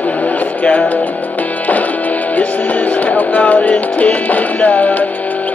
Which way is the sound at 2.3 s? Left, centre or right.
Left.